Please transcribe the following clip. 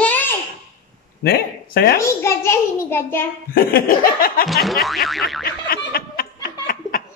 Ne, sayang? Ini gajah, ini gajah.